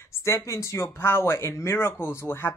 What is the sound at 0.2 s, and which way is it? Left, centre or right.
Speech, left.